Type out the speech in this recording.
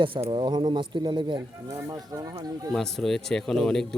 Sir ওখানে মাছ তুলে নেবেন। মাছ রয়েছে এখনো অনেক।